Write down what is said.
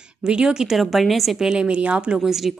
Video की तरफ बढ़ने से पहले मेरी आप लोगों से।